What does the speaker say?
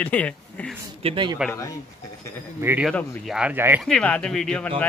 लिए कितने की पड़ेगी? वीडियो तो यार जाएगी बात है, वीडियो बन रहा है।